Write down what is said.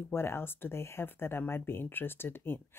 What else do they have that I might be interested in?